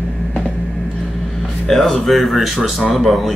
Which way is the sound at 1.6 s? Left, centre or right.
Centre.